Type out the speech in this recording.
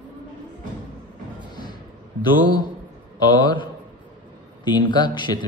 2 और 3 का क्षेत्र।